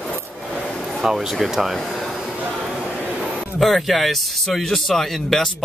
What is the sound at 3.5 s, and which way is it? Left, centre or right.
Speech, centre.